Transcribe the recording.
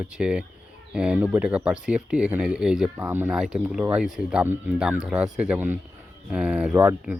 হচ্ছে 90 টাকা পার সিএফটি। এখানে এই যে মানে আইটেমগুলো আছে, দাম দাম ধরা আছে, যেমন রড।